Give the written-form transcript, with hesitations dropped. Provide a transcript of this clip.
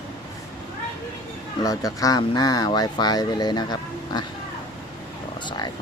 เราจะข้ามหน้า Wi-Fi ไปเลยนะครับอ่ะ ต่อสาย